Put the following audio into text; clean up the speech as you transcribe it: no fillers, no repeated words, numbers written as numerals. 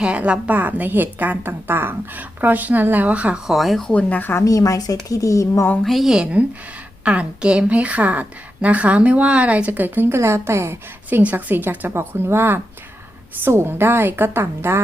ะรับบาปในเหตุการณ์ต่างๆ เพราะฉะนั้นแล้วอะค่ะ ขอให้คุณนะคะ มี mindset ที่ดีมองให้เห็น อ่านเกมให้ขาดนะคะ ไม่ว่าอะไรจะเกิดขึ้นก็แล้วแต่สิ่งศักดิ์สิทธิ์อยากจะบอกคุณว่า สูงได้ก็ต่ำได้